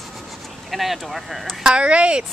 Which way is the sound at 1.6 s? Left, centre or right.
Centre.